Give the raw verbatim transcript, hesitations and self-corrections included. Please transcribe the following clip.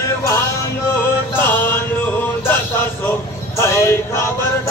वांगो तानु दतसो है खबर।